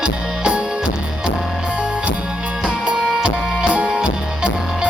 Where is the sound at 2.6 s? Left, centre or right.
Right.